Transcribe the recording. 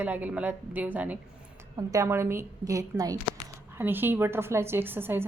लागेल मला देव जाणे, मग त्यामुळे मी घेत नाही. आणि ही बटरफ्लायची एक्सरसाइज.